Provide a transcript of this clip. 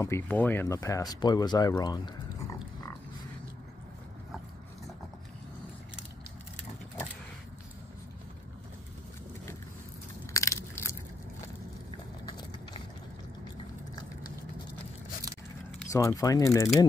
Boy in the past. Boy, was I wrong. So I'm finding it